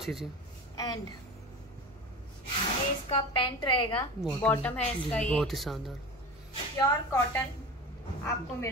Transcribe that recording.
जी जी। And ये इसका pant रहेगा, बॉटम है इसका, ये बहुत ही शानदार प्योर कॉटन आपको मिल।